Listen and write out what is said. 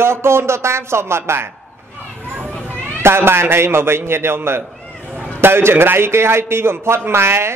យកកូនទៅតាមសុំអត់បាន តើបានអីមកវិញញាតិញោមមើលទៅចង្រៃគេឲ្យទីបំផុតម៉ែ។